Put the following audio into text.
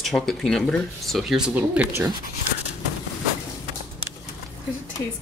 Chocolate peanut butter. So here's a little picture. Does it taste